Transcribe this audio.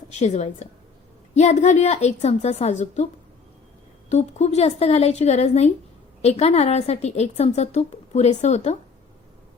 शिजवायचं. यात घालूया 1 चमचा साजूक तूप. तूप खूप जास्त घालायची गरज नाही, एका नारळासाठी 1 चमचा तूप पुरेसं होतं.